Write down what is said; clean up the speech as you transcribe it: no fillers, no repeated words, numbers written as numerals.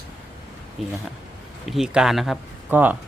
นี่นะฮะวิธีการนะครับก็